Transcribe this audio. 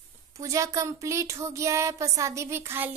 पूजा complete हो गया है, प्रसादी भी खा।